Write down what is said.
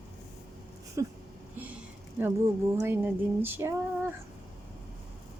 Nabubuhay na din siya.